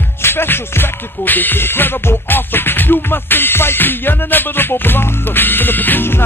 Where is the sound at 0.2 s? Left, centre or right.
Left.